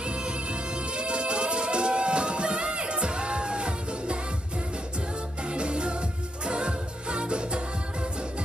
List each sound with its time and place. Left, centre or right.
0.0 s music: right
5.5 s music: right